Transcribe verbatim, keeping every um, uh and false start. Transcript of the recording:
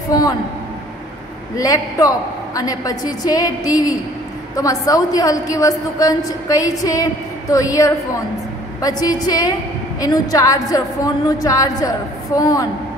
Phone, laptop અને પછી છે ટીવી. તો એમાં સૌથી હલકી વસ્તુ કઈ છે? તો ઇયરફોન્સ. પછી છે એનું ચાર્જર, ફોનનું ચાર્જર, ફોન.